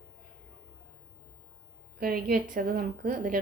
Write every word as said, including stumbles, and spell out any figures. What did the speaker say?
കഴുകി വെച്ചത് നമുക്ക് ഇതിൽ.